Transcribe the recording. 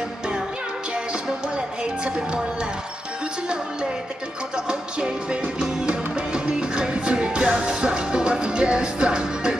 แมว Cash ใน wallet ให้เธอไปหมดแล้วรู้จะโลเลแต่ก็คงจะโอเค Baby you make me crazy. Casa, tua fiesta.